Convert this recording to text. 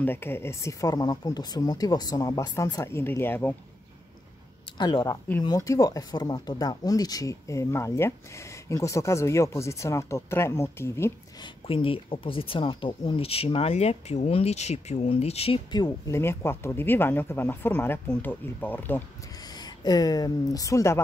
Che si formano appunto sul motivo sono abbastanza in rilievo. Allora, il motivo è formato da 11 maglie, in questo caso io ho posizionato 3 motivi, quindi ho posizionato 11 maglie più 11 più 11 più le mie 4 di vivagno che vanno a formare appunto il bordo. Sul davanti.